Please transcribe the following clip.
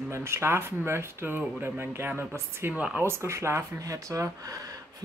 Man schlafen möchte oder man gerne bis 10 Uhr ausgeschlafen hätte.